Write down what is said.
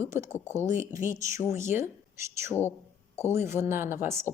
Випадку, коли відчує, що коли вона на вас.